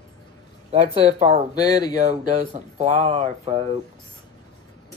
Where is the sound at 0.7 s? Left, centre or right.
Right.